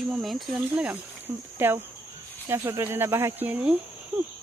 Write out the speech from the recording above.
Momentos é muito legal. O Theo já foi pra dentro da barraquinha ali.